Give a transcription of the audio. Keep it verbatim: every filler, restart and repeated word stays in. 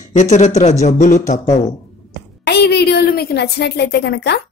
ఇతరత్ర జబ్బులు తప్పవు. ఈ వీడియోలు మీకు నచ్చినట్లయితే కనుక.